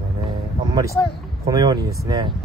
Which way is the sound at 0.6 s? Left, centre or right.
Centre.